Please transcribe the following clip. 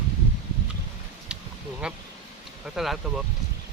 นี่ครับ ผักสลัดครับผม